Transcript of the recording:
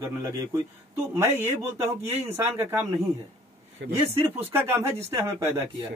करने लगे कोई। तो मैं ये बोलता हूँ कि ये इंसान का काम नहीं है, ये सिर्फ उसका काम है जिसने हमें पैदा किया है।